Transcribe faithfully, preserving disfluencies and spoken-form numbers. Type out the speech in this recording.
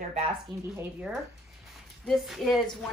Their basking behavior. This is one.